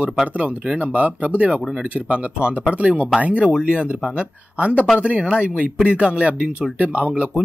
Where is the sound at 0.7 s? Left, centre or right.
Right.